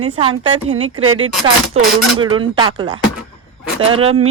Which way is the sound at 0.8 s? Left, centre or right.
Right.